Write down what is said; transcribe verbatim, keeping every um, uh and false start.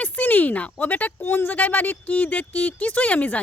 চিনি না, ও বেটা কোন জায়গায় বাড়ি, কি দেখি কিছুই আমি জানি।